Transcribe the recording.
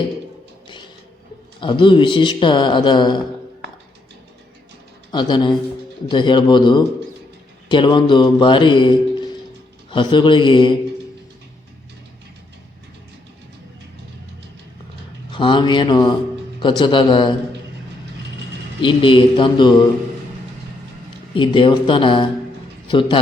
ಅದು ವಿಶಿಷ್ಟ ಅದನ್ನು ಅಂತ ಹೇಳ್ಬೋದು. ಕೆಲವೊಂದು ಬಾರಿ ಹಸುಗಳಿಗೆ ಹಾವೇನು ಕಚ್ಚಿದಾಗ ಇಲ್ಲಿ ತಂದು ಈ ದೇವಸ್ಥಾನ ಸುತ್ತ.